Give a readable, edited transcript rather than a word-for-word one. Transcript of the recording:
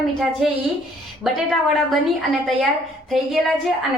મીઠા છે એ બટેટા વડા બની અને તૈયાર થઈ ગયેલા છે અને.